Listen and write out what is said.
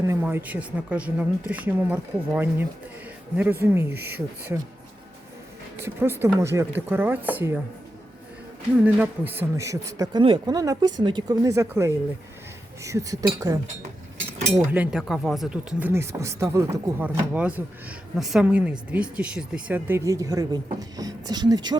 Немає, чесно кажу, на внутрішньому маркуванні. Не розумію, що це. Це просто, може, як декорація. Ну, не написано, що це таке. Ну, як воно написано, тільки вони заклеїли. Що це таке? О, глянь, така ваза. Тут вниз поставили таку гарну вазу. На самий низ 269 гривень. Це ж не вчора.